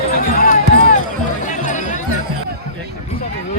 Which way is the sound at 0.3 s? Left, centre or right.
Left.